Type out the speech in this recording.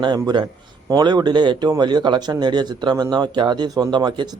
എമ്പുരാൻ. മോളിവുഡിലെ ഏറ്റവും വലിയ കളക്ഷൻ നേടിയ ചിത്രമെന്ന ഖ്യാതി സ്വന്തമാക്കിയ ചിത്രം.